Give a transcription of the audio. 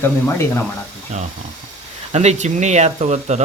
ಕಮ್ಮಿ ಮಾಡಿ ಇದನ್ನ ಮಾಡತ್ತೀವಿ. ಹಾಂ ಹಾಂ ಅಂದರೆ ಈ ಚಿಮ್ನಿ ಯಾರು ತಗೋತಾರೋ.